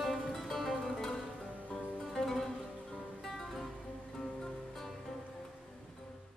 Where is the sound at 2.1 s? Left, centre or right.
Centre.